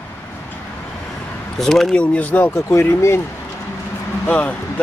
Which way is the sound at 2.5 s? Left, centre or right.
Left.